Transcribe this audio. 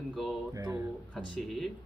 것도 같이.